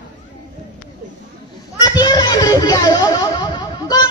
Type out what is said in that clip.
बाती एर्रा एन्दरिस गे आयो।